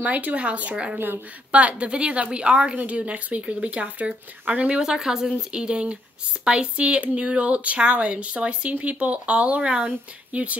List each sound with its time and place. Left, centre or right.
0.0 s a woman's voice: right
0.9 s speech: right
1.5 s a woman's voice: right